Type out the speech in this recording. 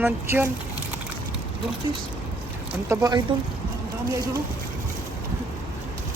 Ng tiyan. Buntis. Ang taba, idol. Ang dami, idol, oh.